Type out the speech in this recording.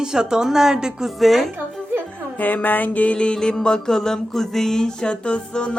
Şaton nerede Kuzey? Kapısı yok ama. Hemen gelelim bakalım Kuzey'in şatosuna.